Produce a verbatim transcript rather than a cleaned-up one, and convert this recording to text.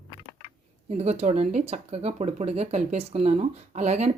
ఇదిగో చూడండి, చక్కగా పొడి పొడిగా కలిపేసుకున్నాను. అలాగని.